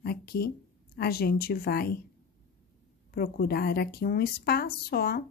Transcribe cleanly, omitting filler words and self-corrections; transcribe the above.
Aqui, a gente vai procurar aqui um espaço, ó.